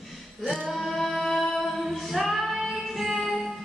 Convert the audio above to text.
Love like this.